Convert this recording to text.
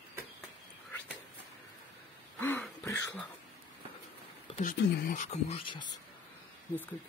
Пришла. Подожду немножко, может, сейчас несколько.